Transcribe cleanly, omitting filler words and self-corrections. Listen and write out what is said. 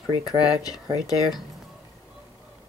Pretty cracked right there.